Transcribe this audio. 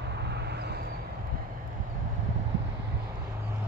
(no speech)